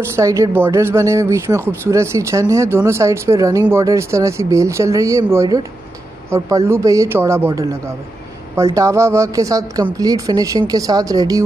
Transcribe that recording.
Sided borders बने हुए, बीच में खूबसूरत सी छन है, दोनों साइड्स पे रनिंग बॉर्डर इस तरह सी बेल चल रही है एम्ब्रॉयडर्ड, और पल्लू पे ये चौड़ा बॉर्डर लगा हुआ है। पलटावा वर्क के साथ कंप्लीट फिनिशिंग के साथ रेडी।